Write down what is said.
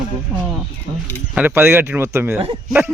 అంటే 10 కట్టిండు మొత్తం మీద.